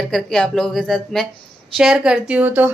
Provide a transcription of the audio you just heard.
करके आप लोगों के साथ मैं शेयर करती हूँ। तो।